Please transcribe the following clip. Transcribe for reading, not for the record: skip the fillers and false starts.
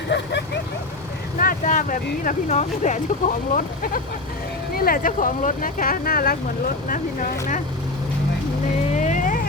หน้าตาแบบนี้นะพี่น้องนี่แหละเจ้าของรถ นี่แหละเจ้าของรถนะคะ น่ารักเหมือนรถนะพี่น้องนะ นี่